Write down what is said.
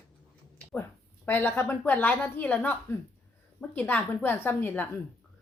โอ๊ยไปแล้วค่ะเพื่อนๆหลายนาทีแล้วเนาะมากินอ่างเพื่อนๆซ้ำนี่ละ